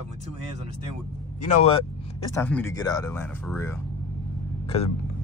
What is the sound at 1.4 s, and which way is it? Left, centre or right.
Speech, left.